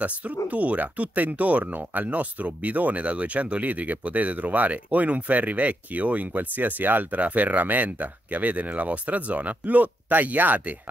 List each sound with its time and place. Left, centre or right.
0.0 s speech: right
7.2 s speech: right